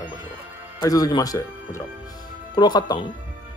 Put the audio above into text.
いましょう。はい、続きまして、こちら。これは買ったん？